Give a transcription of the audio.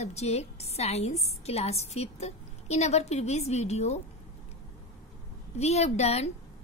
Subject Science, class 5th. In our previous video, we have done